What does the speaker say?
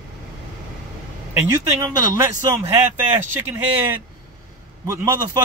And you think I'm gonna let some half-ass chicken head with motherfucking